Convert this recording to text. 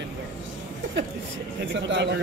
Except I love.